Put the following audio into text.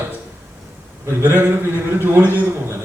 അപ്പൊ ഇവരങ്ങനെ ഫീൽ, ഇവർ ജോലി ചെയ്ത് പോകുന്നതല്ല.